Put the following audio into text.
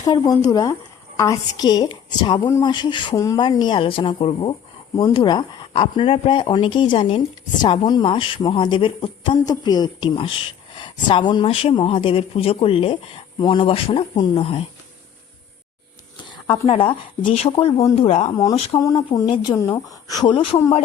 নমস্কার বন্ধুরা, আজকে শ্রাবণ মাসের সোমবার নিয়ে আলোচনা করব। বন্ধুরা, আপনারা প্রায় অনেকেই জানেন শ্রাবণ মাস মহাদেবের অত্যন্ত প্রিয় একটি মাস। শ্রাবণ মাসে মহাদেবের পুজো করলে মনোবাসনা পূর্ণ হয়। আপনারা যে সকল বন্ধুরা মনস্কামনা পূর্ণের জন্য 16 সোমবারে।